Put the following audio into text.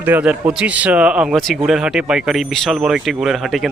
2025 আমগাছি গুড়ের হাটে, পাইকারি বিশাল বড় একটি গুড়ের হাটে।